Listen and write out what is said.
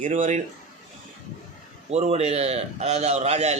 இருவரில் ஒருவர், அதாவது அவர் ராஜா.